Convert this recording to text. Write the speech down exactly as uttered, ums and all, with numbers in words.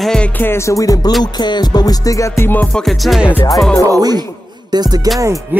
Had cash and we done blew cash, but we still got these motherfucking chains. Four four E, that's the game.